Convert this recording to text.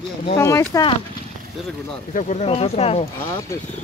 ¿Cómo está? Sí, regular. ¿Sí se acuerda de nosotros o no? Ah, pues.